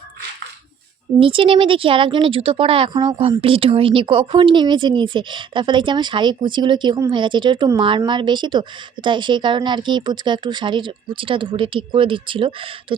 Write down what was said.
নিচে নেমে দেখি আর একজনের জুতো পরা এখনও কমপ্লিট হয়নি, কখন নেমেছে নিচে। তারপর দেখছি আমার শাড়ির কুচিগুলো কীরকম হয়ে গেছে, এটা একটু মার মার বেশি তো, তাই সেই কারণে আর কি পুচকা একটু শাড়ির কুচিটা ধরে ঠিক করে দিচ্ছিলো। তো।